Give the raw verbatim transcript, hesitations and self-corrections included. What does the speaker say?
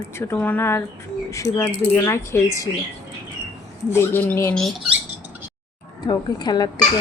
ছোটো মনা আর শিবা দুজনায় খেলছিল বেলুন নিয়ে নিয়ে। তা ওকে খেলার থেকে।